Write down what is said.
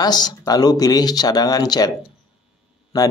Lalu pilih cadangan chat. Nah,